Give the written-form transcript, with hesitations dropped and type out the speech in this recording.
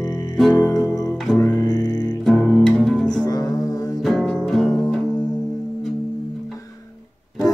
Afraid to find your own.